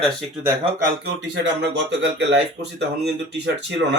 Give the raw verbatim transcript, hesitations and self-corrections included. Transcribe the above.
আসছে, একটু দেখাও। কালকেও টি শার্ট, আমরা গতকালকে লাইভ করছি, তখন কিন্তু টি শার্ট ছিল না।